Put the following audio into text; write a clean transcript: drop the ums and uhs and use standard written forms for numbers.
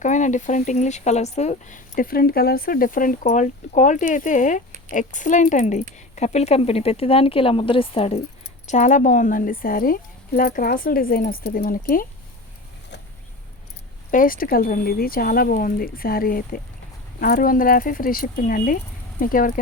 రకమైన different English colours, different colours, different quality అయితే excellent అండి. కపిల్ కంపెనీ ప్రతిదానికి ఇలా ముద్రిస్తాడు. చాలా బాగుందండి శారీ. ఇలా క్రాసుల డిజైన్ వస్తుంది మనకి. పేస్ట్ కలర్ అండి ఇది. చాలా బాగుంది శారీ అయితే. 650 ఫ్రీ షిప్పింగ్ అండి. మీకు ఎవరికైనా.